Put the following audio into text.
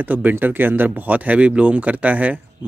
तो विंटर के अंदर बहुत हैवी ब्लूम करता है।